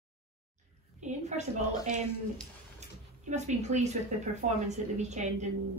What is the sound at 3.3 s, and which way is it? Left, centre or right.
A woman's voice, right.